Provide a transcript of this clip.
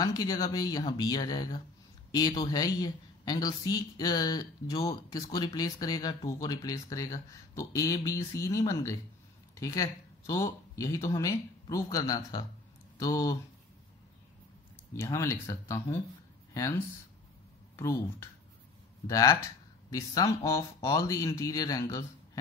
1 की जगह पे यहाँ बी आ जाएगा, ए तो है ही है, एंगल सी जो किसको रिप्लेस करेगा, 2 को रिप्लेस करेगा, तो A B C नहीं बन गए, ठीक है। तो यही तो हमें प्रूव करना था, तो यहां मैं लिख सकता हूं hence proved that the sum of all the interior angles।